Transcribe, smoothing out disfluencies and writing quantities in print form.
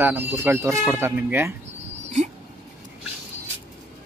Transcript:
ನಮ್ಮ ಗುರುಗಳು ತೋರಿಸ್ಕೊಡ್ತಾರೆ ನಿಮಗೆ.